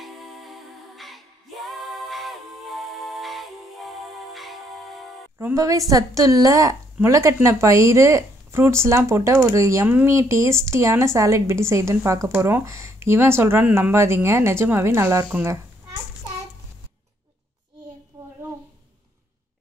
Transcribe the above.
ரொம்பவே சத்துள்ள முளைக்கட்டின பயிறு ஃப்ரூட்ஸ்லாம் போட்ட ஒரு எம்மி டேஸ்டியான சாலட் எப்படி செய்யுதுன்னு பார்க்க போகிறோம். இவன் சொல்கிறான்னு நம்பாதீங்க, நிஜமாவே நல்லாயிருக்குங்க.